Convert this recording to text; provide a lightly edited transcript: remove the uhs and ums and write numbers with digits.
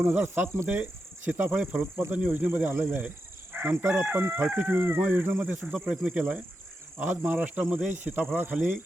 2007मध्ये सीताफळ फलोत्पादन योजनेमध्ये आलेलं आहे. नंतर आपण फळपीक विमा योजनेमध्ये सुद्धा प्रयत्न केला आहे. आज महाराष्ट्रामध्ये सीताफळाखाली.